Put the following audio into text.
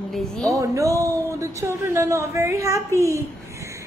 Busy. Oh no, the children are not very happy.